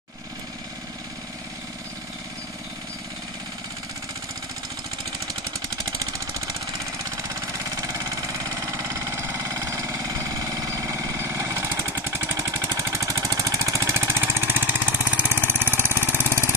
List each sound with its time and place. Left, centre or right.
5.9 s vehicle: right
7.1 s engine: right